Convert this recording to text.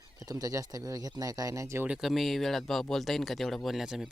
तर तुमचा जास्त वेळ घेत नाही, काय नाही. जेवढे कमी वेळात बोलता येईल का तेवढं बोलण्याचा मी.